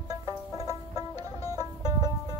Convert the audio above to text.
(no speech)